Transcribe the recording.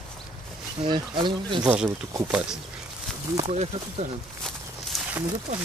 Ale mówię, Uważaj, bo tu kupa jest. Żeby pojechać ten. To może.